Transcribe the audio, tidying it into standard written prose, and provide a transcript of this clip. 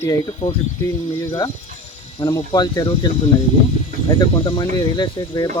8 415 మీదుగా మన ముప్పాల్ చెరువుకి వెళ్తున్నది ఇది. అయితే కొంతమంది రియల్ ఎస్టేట్ వ్యాపారులు.